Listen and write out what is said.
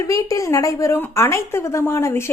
வீட்டில் நடைபெறும் அனைத்து விதமான.